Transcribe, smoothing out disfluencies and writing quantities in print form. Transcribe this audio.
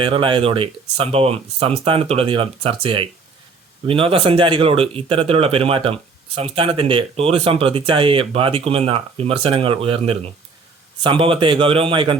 വൈറലായതോടെ സംഭവം സംസ്ഥാനത്തുടനീളം ചർച്ചയായി. വിനോദസഞ്ചാരികളോട് ഇത്തരത്തിലുള്ള പെരുമാറ്റം സംസ്ഥാനത്തിന്റെ ടൂറിസം പ്രതിച്ഛായയെ ബാധിക്കുമെന്ന വിമർശനങ്ങൾ ഉയർന്നിരുന്നു. സംഭവത്തെ ഗൗരവമായി കണ്ട.